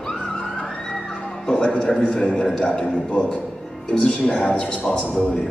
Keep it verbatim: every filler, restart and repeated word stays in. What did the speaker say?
But like with everything in adapting the book, it was interesting to have this responsibility.